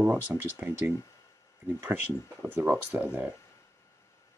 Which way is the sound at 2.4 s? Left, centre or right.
Right.